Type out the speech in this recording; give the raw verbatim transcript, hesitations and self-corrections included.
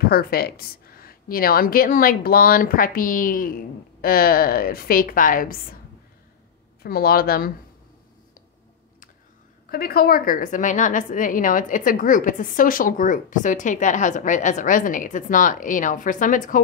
perfect. You know, I'm getting like blonde, preppy, uh, fake vibes from a lot of them. Could be coworkers. It might not necessarily, you know, it's, it's a group. It's a social group. So take that as it, as it resonates. It's not, you know, for some it's co.